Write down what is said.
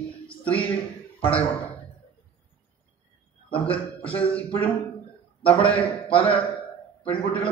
സ്ത്രീ പടയോട്ടം നമുക്ക്. പക്ഷെ ഇപ്പോഴും നമ്മുടെ പല പെൺകുട്ടികളും.